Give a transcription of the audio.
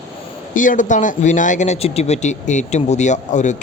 ഈ അടുത്താണ് വിനായകനെ ചുറ്റിപ്പറ്റി ഏറ്റവും പുതിയ ഒരു